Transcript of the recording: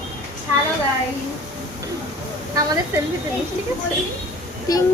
Hello guys, আমাদের selfie তুলিস, ঠিক আছে?